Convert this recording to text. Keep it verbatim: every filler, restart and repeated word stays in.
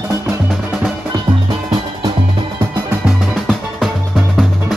(no speech)